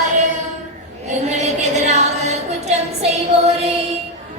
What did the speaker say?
எங்களுக்கு எதிராக குற்றம் செய்வோரை.